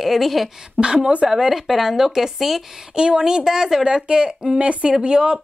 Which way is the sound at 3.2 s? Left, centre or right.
Right.